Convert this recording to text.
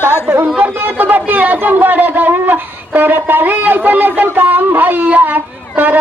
साथ उनकर देत बटे आजमगढ़ गौआ, करता रे ऐसन ऐसन काम भैया कर।